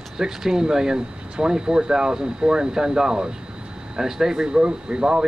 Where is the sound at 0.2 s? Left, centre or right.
Centre.